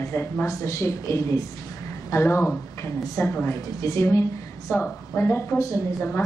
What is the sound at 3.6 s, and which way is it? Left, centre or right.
A woman's voice, left.